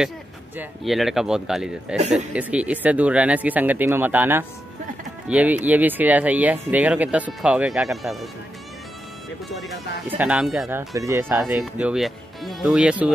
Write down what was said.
ये लड़का बहुत गाली देता है, इससे दूर रहना, इसकी संगति में मत आना। ये भी इसके जैसा ही है, देख रहे हो कितना सूखा हो गया, क्या करता है भाई। ये कुछ और ही करता है। इसका नाम क्या था? ब्रजेश आसिफ, जो भी है। तू ये।